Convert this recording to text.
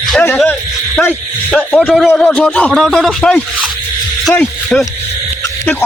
এই, এই, ওঠ, ওঠ, ওঠ, ওঠ, ওঠ, ওঠ, ওঠ, ওঠ, এই, এই।